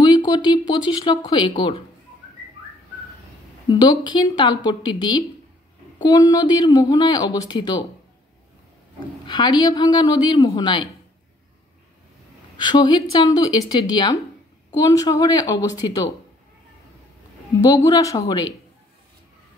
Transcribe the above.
2,25,00,000 acre. দক্ষিণ তালপট্টি দ্বীপ কোন নদীর মোহনায় অবস্থিত? হাড়িয়াভাঙ্গা নদীর মোহনায়। শহীদ চান্দু স্টেডিয়াম কোন শহরে অবস্থিত? বগুড়া শহরে।